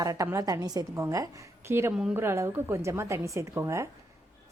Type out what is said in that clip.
அரை டம்ளர் தண்ணி சேர்த்துக்கோங்க. கீரை முங்குற அளவுக்கு கொஞ்சமாக தண்ணி சேர்த்துக்கோங்க.